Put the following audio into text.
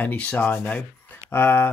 Any cyano.